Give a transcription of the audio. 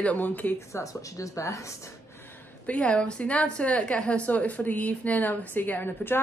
Little monkey, because that's what she does best. But yeah, obviously now to get her sorted for the evening, obviously get her in a pyjama.